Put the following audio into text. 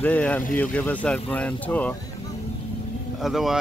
Today, and he'll give us that grand tour. Otherwise,